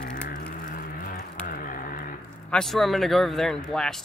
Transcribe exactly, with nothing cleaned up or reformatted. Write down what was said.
I swear I'm gonna go over there and blast.